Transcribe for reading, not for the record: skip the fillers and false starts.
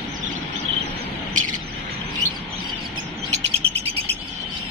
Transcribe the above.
(no speech)